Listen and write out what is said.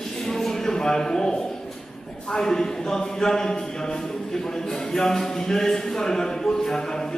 수능 성적 말고 아이들이 고등학교 1학년 때 2학년 때 어떻게 보냈냐, 2학년 2년의 성과를 가지고 대학 가는 게.